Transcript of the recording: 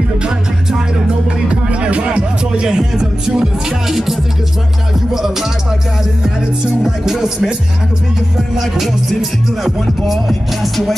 The mic, tired of nobody doing it right. Throw your hands up to the sky, be present, 'cause right now you are alive. I got an attitude like Will Smith. I could be your friend like Wilson. Throw that one ball and cast away.